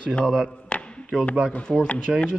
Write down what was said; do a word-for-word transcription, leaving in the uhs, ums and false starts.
See how that goes back and forth and changes?